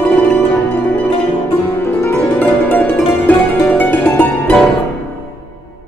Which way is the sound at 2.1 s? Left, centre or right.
Left.